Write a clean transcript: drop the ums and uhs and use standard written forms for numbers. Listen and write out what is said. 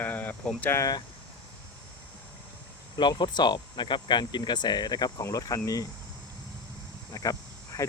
ผมจะ ลองทดสอบนะครับการกินกระแสนะครับของรถคันนี้ นะครับให้